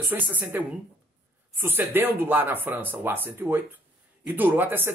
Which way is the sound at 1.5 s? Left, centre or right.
Right.